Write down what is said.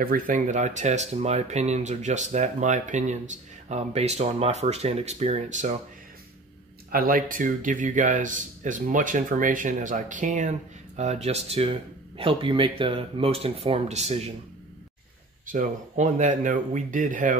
Everything that I test and my opinions are just that, my opinions, based on my firsthand experience. So I like to give you guys as much information as I can, just to help you make the most informed decision. So on that note, we did have